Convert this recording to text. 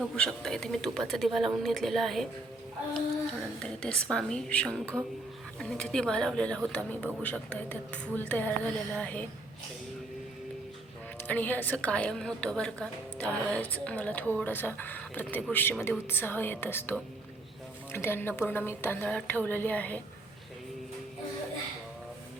बघू शकता, इथे मी तुपाचा दिवा लावून घेतलेला आहे. नंतर इथे स्वामी शंख आणि इथे दिवा लावलेला होता मी. बघू शकता, त्यात फूल तयार झालेलं आहे. आणि हे असं कायम होतं बरं का, त्यामुळेच मला थोडासा प्रत्येक गोष्टीमध्ये उत्साह येत असतो. ते अन्नपूर्णा मी तांदळात ठेवलेली आहे.